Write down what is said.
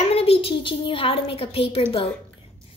I'm going to be teaching you how to make a paper boat.